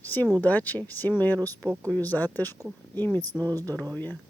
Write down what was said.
Всім удачі, всім миру, спокою, затишку і міцного здоров'я.